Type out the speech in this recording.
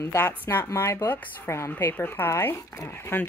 That's Not My Books from Paper Pie.